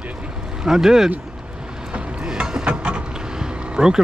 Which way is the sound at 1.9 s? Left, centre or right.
Centre.